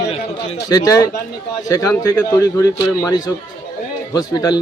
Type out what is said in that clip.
সেটাই সেখান থেকে তড়িঘড়ি করে মানিকচক হসপিটাল।